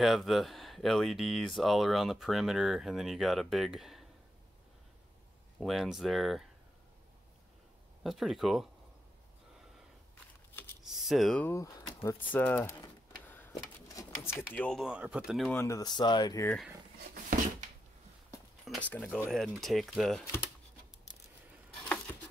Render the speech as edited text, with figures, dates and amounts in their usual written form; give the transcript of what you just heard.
Have the LEDs all around the perimeter, and then you got a big lens there. That's pretty cool. So let's get the old one, or put the new one to the side here. I'm just gonna go ahead and take the